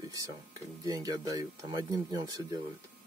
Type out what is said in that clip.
И все, как деньги отдают. Там одним днем все делают.